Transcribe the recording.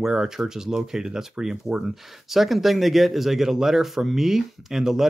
Where our church is located. That's pretty important. Second thing they get is they get a letter from me, and the letter